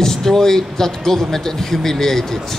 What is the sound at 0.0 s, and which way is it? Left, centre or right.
Speech, centre.